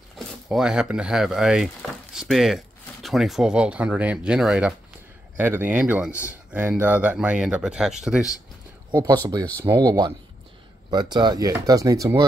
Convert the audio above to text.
Well, I happen to have a spare 24 volt 100 amp generator out of the ambulance, and that may end up attached to this, or possibly a smaller one. But yeah, it does need some work.